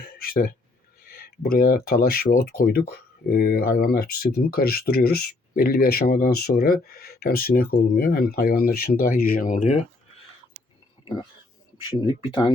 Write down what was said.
İşte buraya talaş ve ot koyduk. Hayvanlar pislediğini karıştırıyoruz. Belli bir aşamadan sonra hem sinek olmuyor hem hayvanlar için daha hijyen oluyor. Şimdilik bir tane.